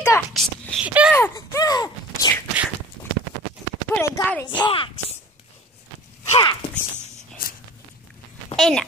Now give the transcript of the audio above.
Pickaxe. What I got is hacks. Hacks. And